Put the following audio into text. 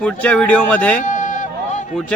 पुढच्या व्हिडिओमध्ये. पुढच्या.